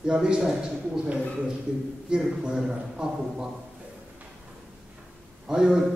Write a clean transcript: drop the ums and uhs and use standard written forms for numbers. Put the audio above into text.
Ja lisäksi usein myöskin kirkkoherran apupappeja.